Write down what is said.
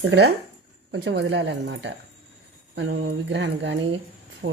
ఇక్కడ కొంచెం వదలాలన్నమాట. మనం విగ్రహాన్ని కానీ.